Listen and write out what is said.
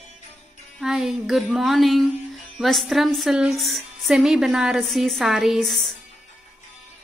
Hi, good morning. Vastram Silks, semi Banarasi sarees.